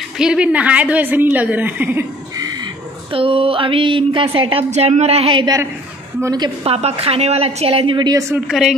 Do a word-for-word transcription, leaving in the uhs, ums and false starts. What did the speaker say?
फिर भी नहाए धोए से नहीं लग रहे हैं। तो अभी इनका सेटअप जम रहा है इधर। मोनू के पापा खाने वाला challenge video shoot करेंगे।